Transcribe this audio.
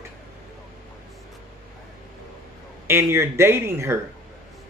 And you're dating her.